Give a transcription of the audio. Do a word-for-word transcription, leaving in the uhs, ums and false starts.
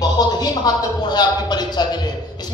बहुत ही महत्वपूर्ण है आपकी परीक्षा के लिए। इसमें।